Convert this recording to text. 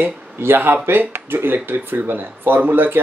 यहाँ पे जो इलेक्ट्रिक फील्ड बना है, फॉर्मूला क्या?